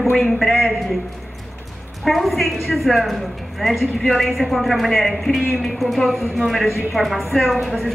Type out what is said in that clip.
Em breve, conscientizando, né, de que violência contra a mulher é crime, com todos os números de informação que vocês